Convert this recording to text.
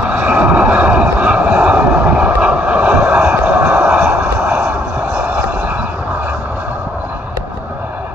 (no speech)